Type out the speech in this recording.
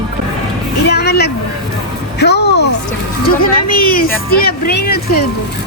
এটা আমার লাগবে। হ্যাঁ, যখন আমি স্টিল ব্রেইন খেলবো।